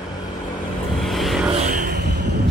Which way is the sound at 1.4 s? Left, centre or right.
Right.